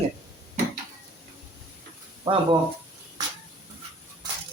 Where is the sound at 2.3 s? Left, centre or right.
Right.